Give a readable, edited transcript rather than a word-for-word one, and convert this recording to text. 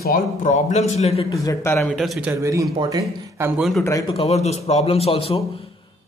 Solve problems related to Z parameters, which are very important. I'm going to try to cover those problems also.